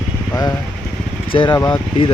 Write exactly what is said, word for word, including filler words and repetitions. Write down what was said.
Zaheerabad, Bidar.